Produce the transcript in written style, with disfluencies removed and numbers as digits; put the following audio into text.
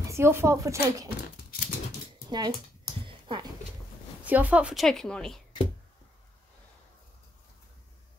It's your fault for choking. No. Right. It's your fault for choking, Molly.